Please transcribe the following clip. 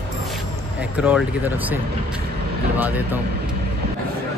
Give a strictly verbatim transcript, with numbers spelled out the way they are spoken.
एक्रोल्ट की तरफ से दिलवा देता हूँ।